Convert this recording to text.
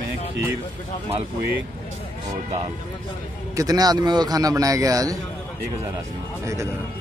खीर, मालपुए और दाल। कितने आदमियों का खाना बनाया गया आज? 1000 आदमी। 1000।